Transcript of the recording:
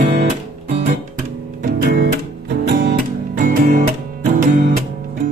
(no speech)